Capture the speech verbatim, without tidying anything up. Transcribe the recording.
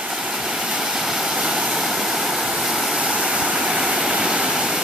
(no speech)